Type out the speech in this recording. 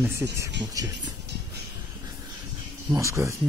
Сеть получается. Можно сказать.